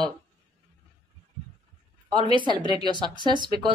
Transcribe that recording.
Always celebrate your success, because